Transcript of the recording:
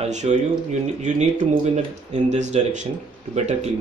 I'll show you. You need to move in this direction to better clean.